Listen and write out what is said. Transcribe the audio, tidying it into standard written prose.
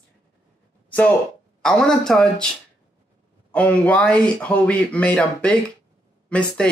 So I want to touch on why Hobi made a big mistake.